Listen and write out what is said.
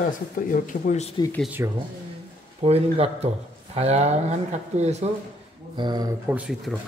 따라서 또 이렇게 보일 수도 있겠죠. 보이는 각도, 다양한 각도에서 볼 수 있도록.